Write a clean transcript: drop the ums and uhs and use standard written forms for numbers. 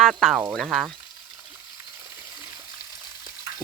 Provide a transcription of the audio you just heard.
เต่านะคะ